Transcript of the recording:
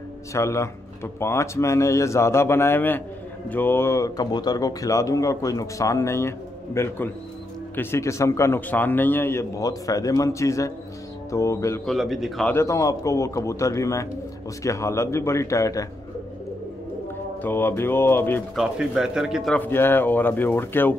इंशाअल्लाह। तो 5 मैंने ये ज़्यादा बनाए हुए हैं जो कबूतर को खिला दूंगा, कोई नुकसान नहीं है, बिल्कुल किसी किस्म का नुकसान नहीं है, ये बहुत फ़ायदेमंद चीज़ है। तो बिल्कुल अभी दिखा देता हूँ आपको वो कबूतर भी मैं, उसकी हालत भी बड़ी टाइट है। तो अभी वो अभी काफ़ी बेहतर की तरफ गया है और अभी उड़ के।